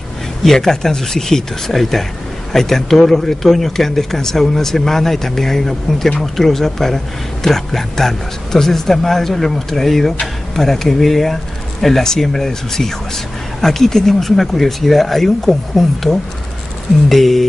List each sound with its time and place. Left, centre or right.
0.4 s speech: centre